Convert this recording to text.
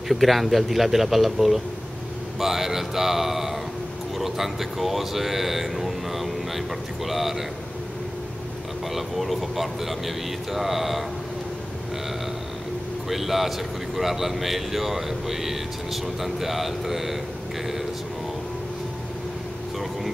Più grande al di là della pallavolo? Bah, in realtà curo tante cose, non una in particolare. La pallavolo fa parte della mia vita, quella cerco di curarla al meglio e poi ce ne sono tante altre che sono comunque.